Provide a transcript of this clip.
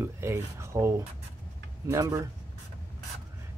A whole number.